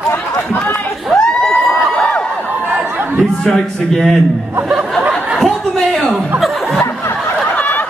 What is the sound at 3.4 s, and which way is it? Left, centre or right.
Speech, centre.